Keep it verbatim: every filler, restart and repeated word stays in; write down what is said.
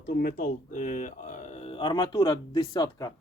То метал, е, арматура десятка.